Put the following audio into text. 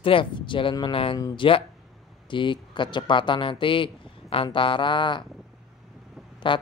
Drive, jalan menanjak di kecepatan nanti antara.